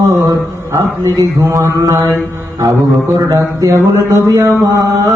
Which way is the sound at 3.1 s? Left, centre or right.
Right.